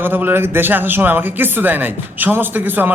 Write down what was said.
কথা বলে রাখি, দেশে আসার সময় আমাকে কিচ্ছু দেয় নাই, সমস্ত কিছু আমার।